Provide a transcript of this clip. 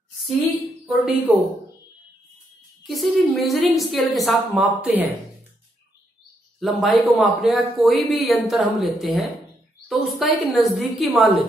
सी और डी को किसी भी मेजरिंग स्केल के साथ मापते हैं, लंबाई को मापने का कोई भी यंत्र हम लेते हैं तो उसका एक नजदीकी मान लेते।